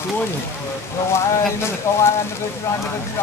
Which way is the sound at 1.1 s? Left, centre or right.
Left.